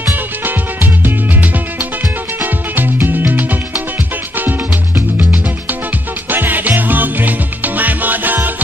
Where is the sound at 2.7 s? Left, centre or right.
Right.